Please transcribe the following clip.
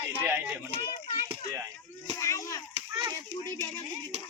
દે આઈ દે મને દે આઈ.